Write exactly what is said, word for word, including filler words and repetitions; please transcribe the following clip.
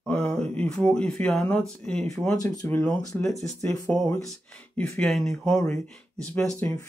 Uh, if you if you are not if you want it to be long, let it stay four weeks. If you are in a hurry, it's best to